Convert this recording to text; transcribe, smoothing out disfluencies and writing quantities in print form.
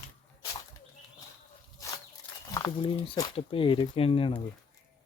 അടിപൊളി setup area ഒക്കെ തന്നെയാണത്.